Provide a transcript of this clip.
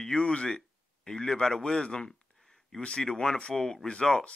You use it and you live by the wisdom, you will see the wonderful results.